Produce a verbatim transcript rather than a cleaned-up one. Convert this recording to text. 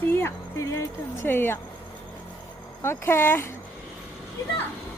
ചെയ്യാം, ശരിയായിട്ട്. ചെയ്യാം. ഓക്കേ.